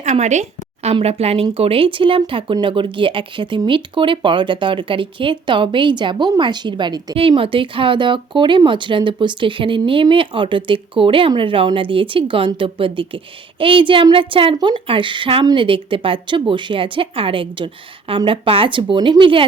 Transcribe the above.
আমারে। আমরা প্ল্যানিং করেই ছিলাম ঠাকুরনগর গিয়ে একসাথে মিট করে পরোটা তরকারি খেয়ে তবেই যাব মাসির বাড়িতে। সেই মতোই খাওয়া দাওয়া করে মছলন্দপুর স্টেশনে নেমে অটোতে করে আমরা রওনা দিয়েছি গন্তব্যের দিকে। এই যে আমরা চার বোন, আর সামনে দেখতে পাচ্ছ বসে আছে আর একজন। আমরা পাঁচ বোনে মিলে।